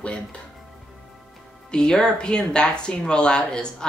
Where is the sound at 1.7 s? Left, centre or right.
Centre.